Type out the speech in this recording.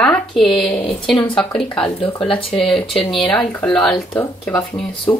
Che tiene un sacco di caldo, con la cerniera, il collo alto che va fino in su.